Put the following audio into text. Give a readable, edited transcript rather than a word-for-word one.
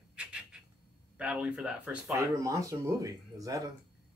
Battling for that first spot. Favorite monster movie? Is that a...